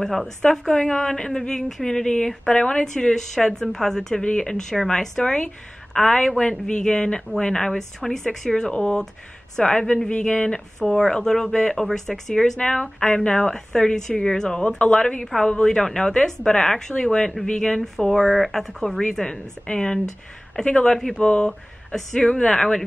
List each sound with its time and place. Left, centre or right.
0.0 s a woman's voice: centre
12.5 s a woman's voice: centre
21.5 s a woman's voice: centre